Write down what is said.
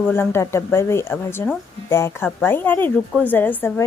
বললাম tata bye bye, আবার যেন দেখা পাই। আরে রুকো যারা সবার।